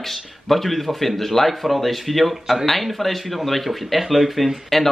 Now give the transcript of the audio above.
Wat jullie ervan vinden. Dus like vooral deze video. Aan het einde van deze video, want dan weet je of je het echt leuk vindt. En dan